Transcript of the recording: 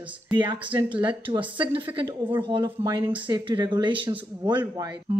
The accident led to a significant overhaul of mining safety regulations worldwide.